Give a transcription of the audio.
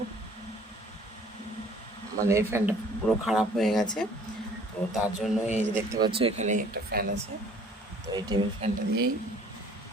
মানে ফ্যানটা পুরো খারাপ হয়ে গেছে, তো তার জন্য এই যে দেখতে পাচ্ছ এখানে একটা ফ্যান আছে, তো এই টেবিল ফ্যানটা দিয়েই।